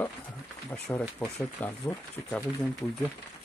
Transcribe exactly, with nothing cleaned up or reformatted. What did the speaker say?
O, Basiorek poszedł na dwór. Ciekawe, gdzie on pójdzie.